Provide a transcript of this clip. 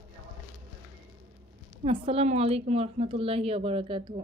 আসসালামু আলাইকুম রহমতুল্লাহি ওবারাকাতুহু।